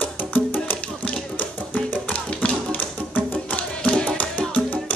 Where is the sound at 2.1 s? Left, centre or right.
Left.